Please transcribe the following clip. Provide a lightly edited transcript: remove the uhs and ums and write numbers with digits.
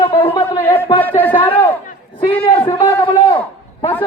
బహుమతులు ఏర్పాటు చేశారు. సీనియర్స్ విభాగంలో.